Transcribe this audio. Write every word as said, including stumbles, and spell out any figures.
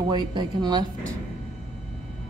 Weight they can lift.